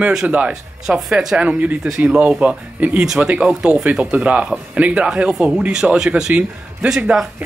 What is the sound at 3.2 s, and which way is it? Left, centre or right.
Speech, right.